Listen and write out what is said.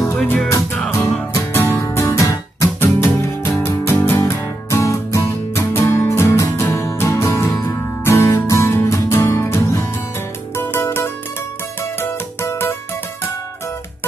When you're gone.